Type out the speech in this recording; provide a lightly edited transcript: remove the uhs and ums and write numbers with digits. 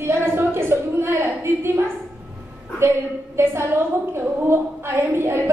Razón que soy una de las víctimas del desalojo que hubo allá en Villa del.